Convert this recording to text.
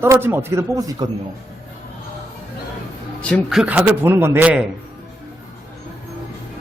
떨어지면 어떻게든 뽑을 수 있거든요. 지금 그 각을 보는 건데.